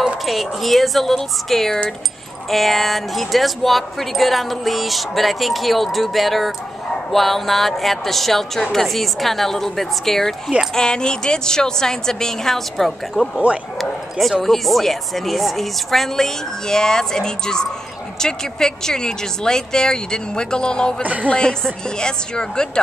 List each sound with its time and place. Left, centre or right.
0.2 s speech: centre
21.0 s speech: right
21.3 s speech: centre